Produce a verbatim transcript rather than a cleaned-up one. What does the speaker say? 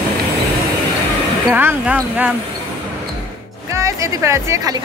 घाम घाम घाम। गाइस, यति बेला चाहिँ खाली।